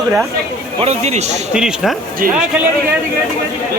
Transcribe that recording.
পটল 30। 30 না? জি।